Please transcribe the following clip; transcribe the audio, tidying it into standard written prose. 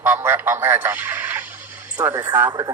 ปั๊มแวะปั๊มให้อาจารย์ สวัสดีครับอาจารย์